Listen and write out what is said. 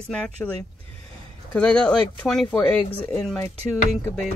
Naturally, because I got like 24 eggs in my two incubators.